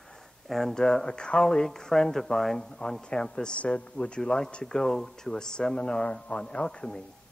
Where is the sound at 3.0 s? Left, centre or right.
Left.